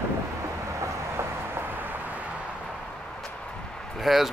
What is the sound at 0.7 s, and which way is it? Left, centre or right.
Vehicle, right.